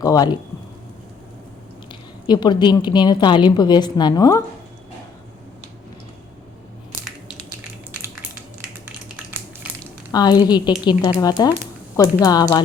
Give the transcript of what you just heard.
కోవాలి. ఇప్పుడు దీనికి నేను తాలింపు వేస్తున్నాను. ఆయిల్ హీట్ ఎక్కిన తర్వాత కొద్దిగా ఆవాలు.